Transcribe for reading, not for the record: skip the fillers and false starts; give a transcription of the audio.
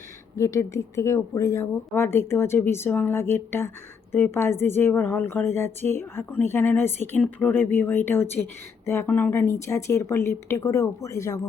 গেটের দিক থেকে ওপরে যাব। আবার দেখতে পাচ্ছি বিশ্ব বাংলা গেটটা। তো এই পাশ দিয়ে যে এবার হল ঘরে যাচ্ছি। এখন এখানে নয়, সেকেন্ড ফ্লোরে বিয়ে বাড়িটা হচ্ছে। তো এখন আমরা নিচে আছি, এরপর লিফটে করে ওপরে যাব।